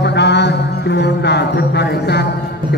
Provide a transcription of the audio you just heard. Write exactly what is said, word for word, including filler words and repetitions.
ផ្ដល់ជូនដល់ពុទ្ធបរិស័ទ។